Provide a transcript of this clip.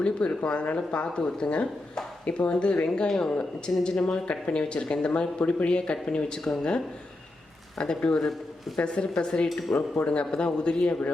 புளிப்பு இருக்கும், அதனால் பார்த்து ஊற்றுங்க. இப்போ வந்து வெங்காயம் சின்ன சின்னமாக கட் பண்ணி வச்சுருக்கேன். இந்த மாதிரி பொடி பொடியாக கட் பண்ணி வச்சுக்கோங்க. அதை அப்படி ஒரு பெசரி பெசரிட்டு போடுங்க, அப்போ தான் உதிரியாக விழும்.